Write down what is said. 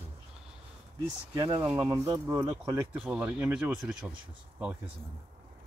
Biz genel anlamında böyle kolektif olarak imece usulü çalışıyoruz dal kesiminde.